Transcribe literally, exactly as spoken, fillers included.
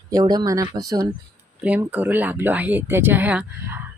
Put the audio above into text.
एवढं मनापासून प्रेम करू लागलो आहे त्याच्या ह्या.